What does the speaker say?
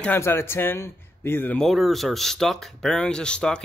Times out of 10, either the motors are stuck, bearings are stuck.